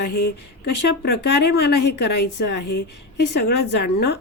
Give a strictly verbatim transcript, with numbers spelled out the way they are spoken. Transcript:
आहे, कशा प्रकारे मला हे करायचं आहे, हे सगळं जाणणं.